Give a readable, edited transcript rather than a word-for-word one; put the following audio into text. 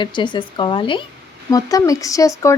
చేసేసుకోవాలి. మొత్తం మిక్స్ చేసుకోవడం.